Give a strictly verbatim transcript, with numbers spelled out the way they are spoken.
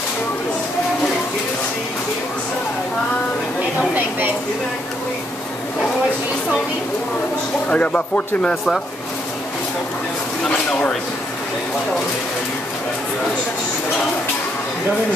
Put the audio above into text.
Um, ain't no thing, babe. Remember what you just told me? I got about fourteen minutes left. I'm in no hurry.